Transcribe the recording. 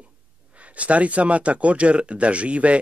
Staricama također da žive.